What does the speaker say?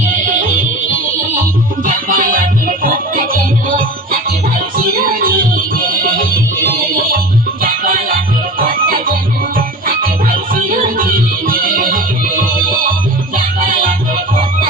যাতায়াতের পথটা যেন থাকে ভাই চিরদিনে। যাতায়াতের পথটা যেন থাকে ভাই চিরদিনে। যাতায়াতের পথটা।